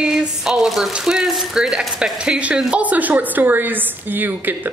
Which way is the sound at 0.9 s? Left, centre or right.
Centre.